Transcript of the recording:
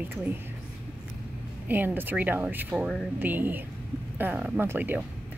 Weekly, and the $3 for the monthly deal.